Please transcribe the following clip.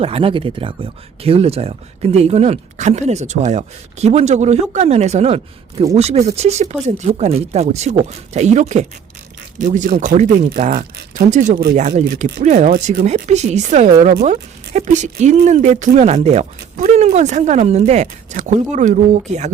안 하게 되더라고요. 게을러져요. 근데 이거는 간편해서 좋아요. 기본적으로 효과 면에서는 그 50에서 70% 효과는 있다고 치고, 자, 이렇게 여기 지금 거리되니까 전체적으로 약을 이렇게 뿌려요. 지금 햇빛이 있어요, 여러분. 햇빛이 있는데 두면 안 돼요. 뿌리는 건 상관없는데, 자, 골고루 이렇게 약을.